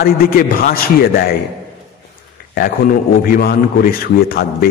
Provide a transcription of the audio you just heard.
চারিদিকে ভাসিয়ে দেয়। এখনো অভিমান করে শুয়ে থাকবে।